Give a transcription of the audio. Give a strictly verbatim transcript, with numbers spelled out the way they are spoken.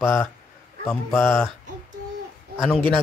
Pa, pampa, anong ginagawa?